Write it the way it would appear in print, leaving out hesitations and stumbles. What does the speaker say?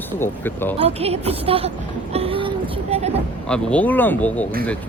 수가 없겠다. 아, KFC다. 아, 출발. 아, 뭐 먹으려면 먹어. 근데 좀.